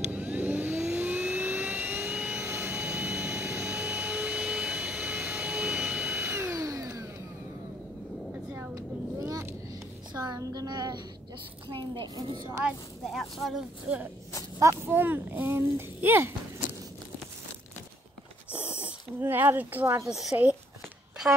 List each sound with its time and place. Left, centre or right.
0.0 s vehicle: centre
0.8 s jet engine: centre
6.3 s a sound: right
8.5 s vehicle: right
10.1 s a woman's voice: right
13.0 s speech: centre
13.9 s speech: centre
14.6 s speech: right
18.5 s a sound: centre
19.2 s speech: right